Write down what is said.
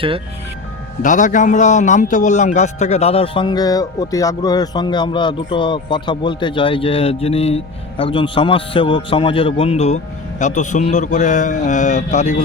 দাদাকে আমরা নামতে বললাম গাছ থেকে। দাদার সঙ্গে অতি আগ্রহের সঙ্গে আমরা দুটো কথা বলতে চাই যে যিনি একজন সমাজসেবক, সমাজের বন্ধু, এত সুন্দর করে তারিগুলো।